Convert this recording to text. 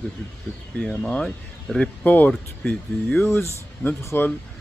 PMI report PDUs، ندخل.